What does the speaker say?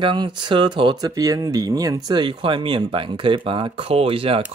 刚车头这边里面这一块面板可以把它抠一下。